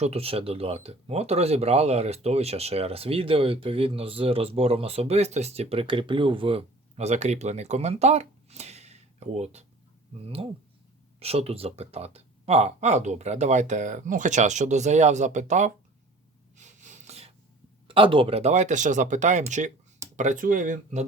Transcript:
Що тут ще додати? От розібрали Арестовича ще раз. Відео, відповідно, з розбором особистості прикріплю в закріплений коментар. От. Ну, що тут запитати? А, добре, давайте. Ну, хоча щодо заяв запитав. А добре, давайте ще запитаємо, чи працює він над.